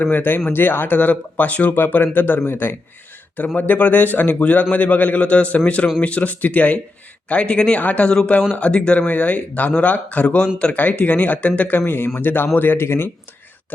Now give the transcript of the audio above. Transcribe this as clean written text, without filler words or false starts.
मिळत आहे, म्हणजे 8500 रुपयापर्यंत दर मिळत आहे. तर मध्य प्रदेश आणि गुजरातमध्ये बघायला गेलो तर संमिश्र मिश्र स्थिती आहे. काही ठिकाणी 8000 रुपयाहून अधिक दर मिळत आहे, धानोरा, खरगोन, तर काही ठिकाणी अत्यंत कमी आहे, म्हणजे दामोद या ठिकाणी.